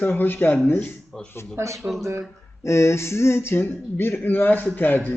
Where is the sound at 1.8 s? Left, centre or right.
Right.